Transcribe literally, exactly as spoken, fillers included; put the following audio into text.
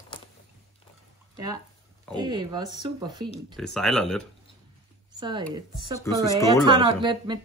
Ja, det var super fint. Det sejler lidt. Så, øh, så prøver jeg. Jeg tager nok lidt med.